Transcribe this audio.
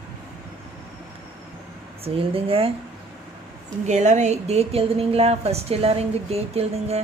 So எழுதுங்க. இங்கே எல்லாரும் டேட் எழுதுனீங்களா? ஃபஸ்ட் எல்லாரும் இங்கே டேட் எழுதுங்க.